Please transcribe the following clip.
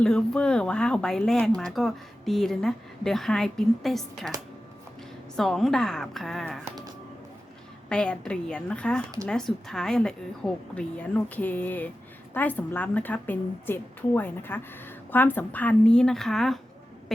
Lover ว้าว ใบแรกมาก็ดีเลยนะ The High Priestess ค่ะ สองดาบค่ะ8เหรียญนะคะ และสุดท้ายอะไรเอ่ย6เหรียญโอเค ใต้สำรับนะคะเป็น7ถ้วยนะคะ ความสัมพันธ์นี้นะคะ